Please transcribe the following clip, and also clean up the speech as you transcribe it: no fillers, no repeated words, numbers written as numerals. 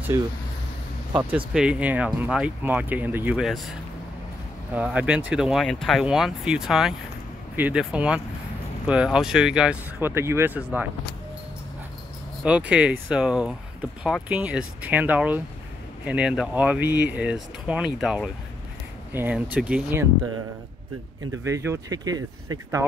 To participate in a night market in the US. I've been to the one in Taiwan a few times, a few different ones, but I'll show you guys what the US is like. Okay, so the parking is $10 and then the RV is $20. And to get in, the individual ticket is $6.